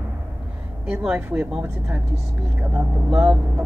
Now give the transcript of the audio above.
In life, we have moments in time to speak about the love of